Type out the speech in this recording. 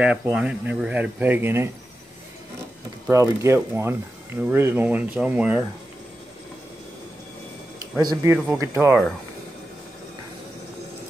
Strap on it, never had a peg in it. I could probably get one, an original one somewhere. It's a beautiful guitar.